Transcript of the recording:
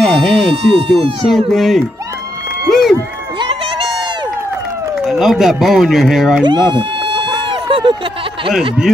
A hand. She is doing so great. Woo! Yeah, baby! I love that bow in your hair. I love it. That is beautiful.